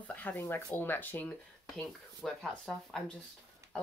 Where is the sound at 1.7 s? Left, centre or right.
Centre.